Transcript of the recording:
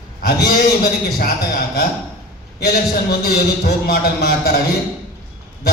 అదే ఇవనికి శాతగాక ఎలక్షన్ ముందు ఏదో తోపు మాటలు మాట్లాడి.